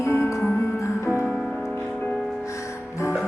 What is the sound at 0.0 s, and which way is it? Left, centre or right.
Music, left.